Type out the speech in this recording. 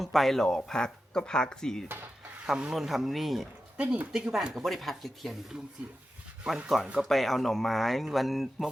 ไปหรอพักก็พักสิทำนู่นทำนี่ แต่นี่แต่อยู่บ้านก็บ่ได้พักจักเที่ยนี่อยู่จั่งซี้ วันก่อนก็ไปเอาหน่อไม้วันเมื่อ